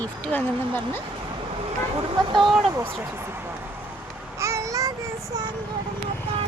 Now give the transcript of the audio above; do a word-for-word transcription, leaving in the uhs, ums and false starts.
Gift വന്നെന്നും പറഞ്ഞ് കുടുംബത്തോടെ post ഓഫീസിൽ പോകണം. എല്ലാ ദിവസവും കുടുംബത്തോടെ.